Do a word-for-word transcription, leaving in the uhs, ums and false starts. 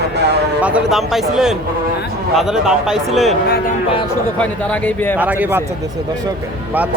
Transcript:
বাজারে দাম পাইছিলেন? বাজারে দাম পাইছিলেন? হ্যাঁ, দাম পাওয়ার সুযোগ হয়নি, তার আগেই বিয়ে। তার আগে বাচ্চা দিয়েছে দর্শক। বাচ্চা।